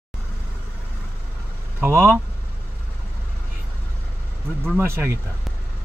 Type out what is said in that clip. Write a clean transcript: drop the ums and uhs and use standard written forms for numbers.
더워? 물 마셔야겠다.